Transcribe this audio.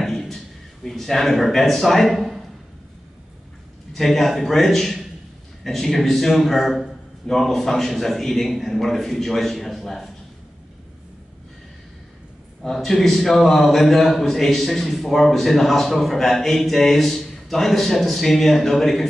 Eat. We examine her bedside, we take out the bridge, and she can resume her normal functions of eating and one of the few joys she has left. 2 weeks ago, Linda, who was age 64, was in the hospital for about 8 days, dying of septicemia. Nobody could